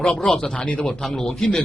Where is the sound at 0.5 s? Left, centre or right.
Left.